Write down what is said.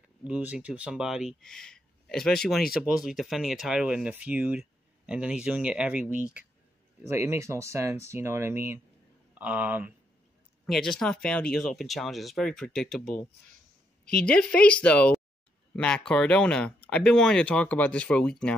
losing to somebody, especially when he's supposedly defending a title in the feud, and then he's doing it every week. It's like, it makes no sense, you know what I mean? Yeah, just not fan of these open challenges. It's very predictable. He did face, though, Matt Cardona. I've been wanting to talk about this for a week now.